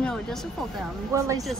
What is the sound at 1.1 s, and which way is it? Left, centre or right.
Speech, centre.